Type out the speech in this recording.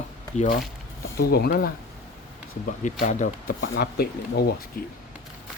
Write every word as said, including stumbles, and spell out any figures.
Dia tak turun dah lah. Sebab kita ada tempat lapik di bawah sikit.